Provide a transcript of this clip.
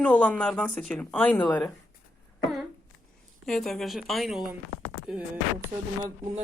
Olanlardan seçelim. Aynıları. Tamam. Evet arkadaşlar, aynı olan yoksa bunlar.